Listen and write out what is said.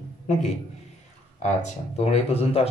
নাকি? আচ্ছা, তোমরা এই পর্যন্ত।